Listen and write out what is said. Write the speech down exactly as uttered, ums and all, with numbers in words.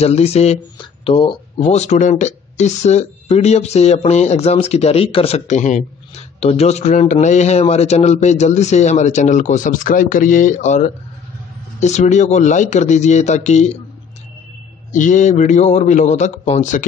जल्दी से, तो वो स्टूडेंट इस P D F से अपने एग्ज़ाम्स की तैयारी कर सकते हैं। तो जो स्टूडेंट नए हैं हमारे चैनल पे, जल्दी से हमारे चैनल को सब्सक्राइब करिए और इस वीडियो को लाइक कर दीजिए ताकि ये वीडियो और भी लोगों तक पहुंच सके।